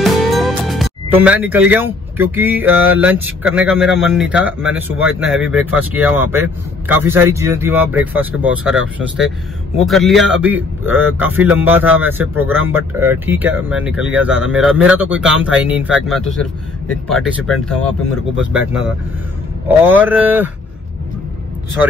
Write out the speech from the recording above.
तो मैं निकल गया हूँ क्योंकि लंच करने का मेरा मन नहीं था। मैंने सुबह इतना हैवी ब्रेकफास्ट किया, वहाँ पे काफ़ी सारी चीज़ें थी, वहाँ ब्रेकफास्ट के बहुत सारे ऑप्शंस थे, वो कर लिया। अभी काफ़ी लंबा था वैसे प्रोग्राम, बट ठीक है, मैं निकल गया। ज़्यादा मेरा तो कोई काम था ही नहीं, इनफैक्ट मैं तो सिर्फ एक पार्टिसिपेंट था वहाँ पे, मेरे को बस बैठना था। और सॉरी।